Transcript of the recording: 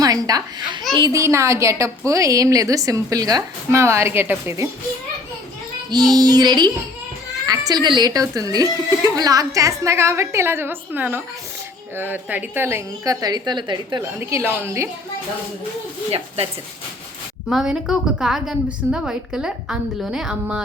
అంట. ఇది నా గెటప్, ఏం లేదు, సింపుల్గా మా వారి గెటప్ ఇది. ఈ రెడీ. యాక్చువల్గా లేట్ అవుతుంది, వ్లాగ్ చేస్తున్నా కాబట్టి ఇలా చూస్తున్నాను. తడితలు, ఇంకా తడితలు తడితలు, అందుకే ఇలా ఉంది. Yeah, that's it. మా వెనుక ఒక కార్ కనిపిస్తుందా, వైట్ కలర్, అందులోనే అమ్మ.